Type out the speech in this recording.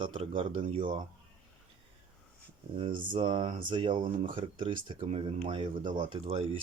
Garden UA. За заявленими характеристиками він має видавати 2,8.